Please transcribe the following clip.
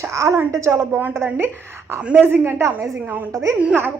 చాలా అంటే చాలా బాగుంటుందండి. అమేజింగ్ అంటే అమేజింగ్గా ఉంటుంది. నాకు.